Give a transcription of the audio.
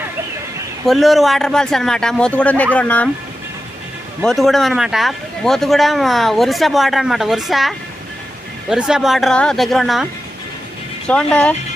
Polluru water falls అనమాట. మోతుగూడెం దగ్గర ఉన్నాం. మోతుగూడెం అనమాట. మోతుగూడెం ఒరిస్సా బార్డర్ అనమాట. ఒరిస్సా బార్డర్ దగ్గర ఉన్నాం. చూడండి.